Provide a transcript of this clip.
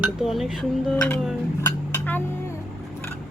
তো অনেক সুন্দর।